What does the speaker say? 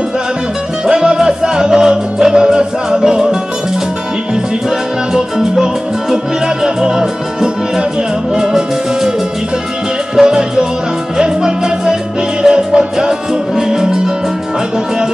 Labios, fuego abrasador, fuego abrasador, invisible al lado tuyo, suspira mi amor, suspira mi amor. Mi sentimiento la llora, es porque al sentir, es porque al sufrir, algo que ha